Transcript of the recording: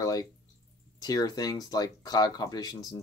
Like tier things like cloud competitions and